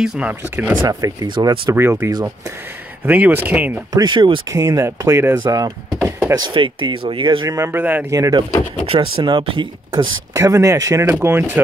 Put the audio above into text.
No, I'm just kidding. That's not fake Diesel. That's the real Diesel. I think it was Kane. I'm pretty sure it was Kane that played as fake Diesel. You guys remember that? He ended up dressing up. Because Kevin Nash ended up going to